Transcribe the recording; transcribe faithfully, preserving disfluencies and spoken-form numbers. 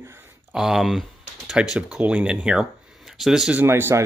um, types of cooling in here. So this is a nice size.